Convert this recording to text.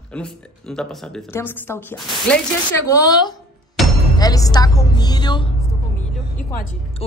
Eu não dá pra saber também. Temos que stalkear. Gleidinha chegou. Ela está com milho. Estou com milho e com a dica.